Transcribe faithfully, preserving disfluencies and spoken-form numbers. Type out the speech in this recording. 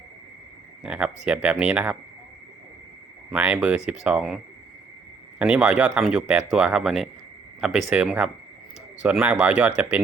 นะครับ เสียบแบบนี้นะครับ ไม้เบอร์สิบสอง อันนี้บ่าวยอดทำอยู่แปดตัวครับวันนี้เอาไปเสริมครับ ส่วนมากบ่าวยอดจะเป็น